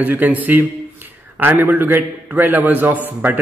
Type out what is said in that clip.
As you can see, I am able to get 12 hours of battery.